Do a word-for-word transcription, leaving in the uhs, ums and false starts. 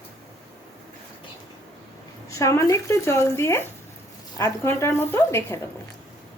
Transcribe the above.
সামান্য একটু জল দিয়ে আধ ঘন্টার মতো রেখে দেবো।